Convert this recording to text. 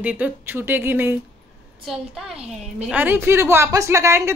तो छूटेगी नहीं। चलता है मेरी। अरे फिर वापस लगाएंगे।